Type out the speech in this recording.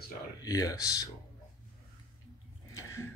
Started. Yes. Cool.